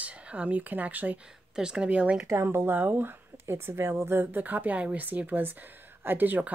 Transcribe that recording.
You can actually, there's going to be a link down below. It's available. The copy I received was a digital copy.